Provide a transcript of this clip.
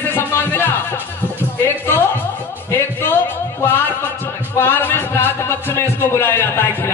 सम्मान मिला। एक तो क्वार पक्ष में, क्वार में श्राद्ध पक्ष में इसको बुलाया जाता है।